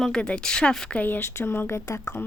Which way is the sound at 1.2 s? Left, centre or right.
Left.